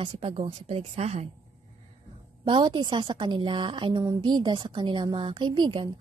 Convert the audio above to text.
Si Pagong sa paligsahan. Bawat isa sa kanila ay nangumbida sa kanilang mga kaibigan.